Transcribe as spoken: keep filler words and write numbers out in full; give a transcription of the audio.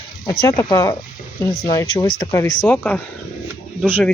А ця така, не знаю, чогось така висока, дуже.